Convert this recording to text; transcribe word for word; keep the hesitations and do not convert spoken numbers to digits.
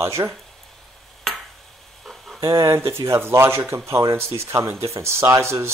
Larger. And if you have larger components, these come in different sizes.